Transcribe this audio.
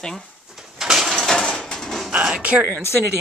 Thing. Carrier Infinity.